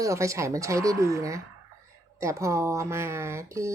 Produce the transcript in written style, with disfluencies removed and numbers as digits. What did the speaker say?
ไฟฉายมันใช้ได้ดีนะ แต่พอมาที่